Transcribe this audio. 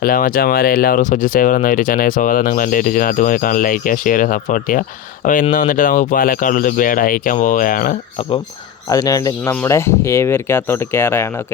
Hello മച്ചാന്മാരെ, എല്ലാവർക്കും Suji saver എന്ന ഒരു ചാനൽ സ്വാഗതം. നിങ്ങൾ എന്റെ ഒരു ചാനൽ ആദ്യമായി കാണാൻ ലൈക്ക് ചെയ്യുക, ഷെയർ ചെയ്യുക, സപ്പോർട്ട് ചെയ്യുക. അപ്പോൾ ഇന്ന് വന്നിട്ട് നമുക്ക് പാലക്കാടൊരു ബേഡ് അയക്കാൻ പോവുകയാണ്. അപ്പം അതിനുവേണ്ടി നമ്മുടെ ഏവിയറിക്കകത്തോട്ട് കയറുകയാണ്. ഓക്കെ.